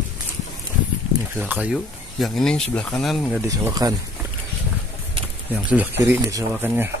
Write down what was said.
Ini villa kayu. Yang ini sebelah kanan nggak disewakan. Yang sebelah kiri disewakannya.